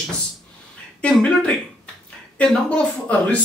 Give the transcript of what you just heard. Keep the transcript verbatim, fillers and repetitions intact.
In military, a number of uh,